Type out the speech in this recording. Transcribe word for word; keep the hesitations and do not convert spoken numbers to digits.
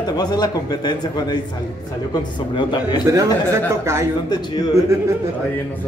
Te voy a hacer la competencia, Juan. Y sal- salió con su sombrero también. Teníamos que ser tocayo. Bastante chido, ¿eh? Ay, nos.